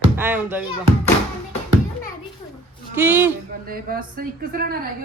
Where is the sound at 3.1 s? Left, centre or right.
Centre.